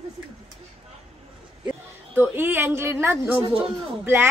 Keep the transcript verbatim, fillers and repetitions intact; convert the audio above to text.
तो ये एंकलेट ना ब्लैक।